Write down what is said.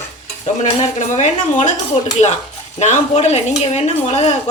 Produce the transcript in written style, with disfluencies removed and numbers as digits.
ரொம்ப நல்லா இருக்கு. நம்ம வேணால் மிளகு போட்டுக்கலாம். நான் போடலை, நீங்கள் வேணால் மிளகா.